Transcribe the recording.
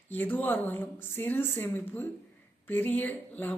எதுவாக இருந்தாலும் சிறு சேமிப்பு பெரிய லாபம்.